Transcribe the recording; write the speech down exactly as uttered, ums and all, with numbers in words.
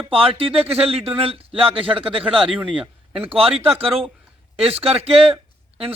پارٹی دے کسے لیڈر نے لیا کے سڑک تے کھڑاری ہونی آ۔ انکوائری تاں کرو۔ اس کر کے۔